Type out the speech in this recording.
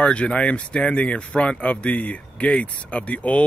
And I am standing in front of the gates of the old